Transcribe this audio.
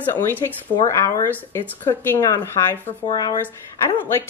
It only takes 4 hours. It's cooking on high for 4 hours. I don't like